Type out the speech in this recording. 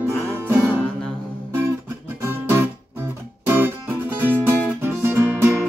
Natana.